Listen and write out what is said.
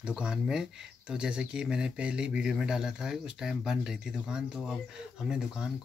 दुकान में। तो जैसे कि मैंने पहले वीडियो में डाला था, उस टाइम बन रही थी दुकान, तो अब हमने दुकान।